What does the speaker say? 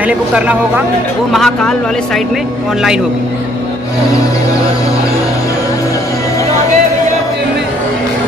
पहले बुक करना होगा, वो महाकाल वाले साइड में ऑनलाइन होगी।